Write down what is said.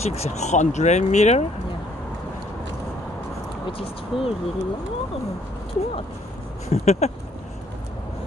600 meter? Yeah. Which is too long to walk.